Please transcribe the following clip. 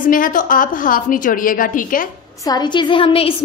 में है तो आप हाफ निचोड़िएगा, ठीक है। सारी चीजें हमने इस।